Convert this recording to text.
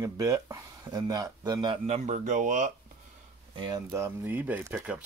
A bit, and then that number go up, and the eBay pickups.